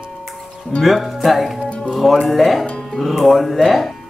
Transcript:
Mürbteigrolle, Rolle.